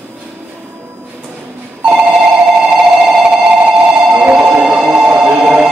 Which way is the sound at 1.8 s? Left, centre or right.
Right.